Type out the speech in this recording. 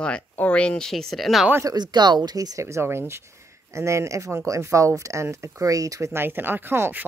Like orange, he said, no, I thought it was gold. He said it was orange. And then everyone got involved and agreed with Nathan. I can't